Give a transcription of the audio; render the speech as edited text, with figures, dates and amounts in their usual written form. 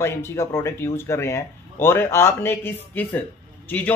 IMC का product use कर रहे हैं और आपने किस किस चीजों।